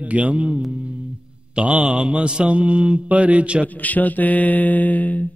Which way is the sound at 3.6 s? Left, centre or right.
Left.